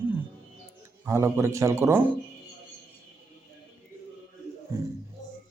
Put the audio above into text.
ভালো করে খেয়াল করো।